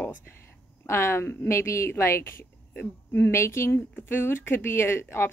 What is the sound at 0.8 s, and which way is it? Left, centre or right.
A woman's voice, left.